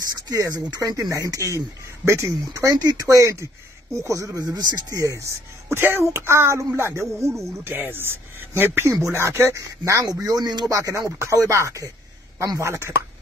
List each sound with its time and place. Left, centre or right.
0.1 s speech: right
4.9 s speech: right
10.2 s speech: right
10.8 s speech: right